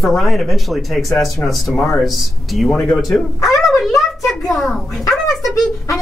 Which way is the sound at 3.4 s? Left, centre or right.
Left.